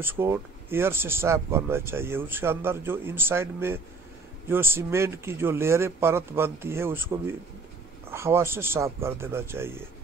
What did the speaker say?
उसको एयर से साफ करना चाहिए। उसके अंदर जो इनसाइड में जो सीमेंट की जो लेयरें परत बनती है उसको भी हवा से साफ कर देना चाहिए।